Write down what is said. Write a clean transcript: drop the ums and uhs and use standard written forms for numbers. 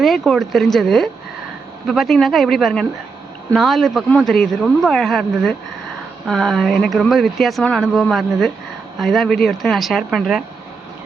ஒரே கோடு தெரிஞ்சது. இப்போ பார்த்தீங்கன்னாக்கா எப்படி பாருங்கள், 4 பக்கமும் தெரியுது. ரொம்ப அழகாக இருந்தது. எனக்கு ரொம்ப வித்தியாசமான அனுபவமாக இருந்தது. இதுதான் வீடியோ எடுத்து நான் ஷேர் பண்ணுறேன்.